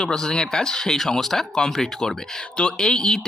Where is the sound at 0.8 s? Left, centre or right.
Centre.